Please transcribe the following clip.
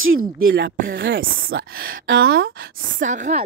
De la presse, hein? Sarah.